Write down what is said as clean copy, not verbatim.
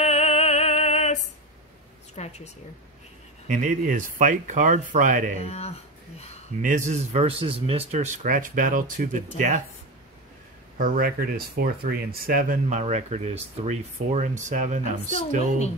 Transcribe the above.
Scratcher's here. And it is Fight Card Friday. Yeah. Mrs. versus Mr. Scratch Battle to the death. Her record is 4-3-7. My record is 3-4-7. I'm still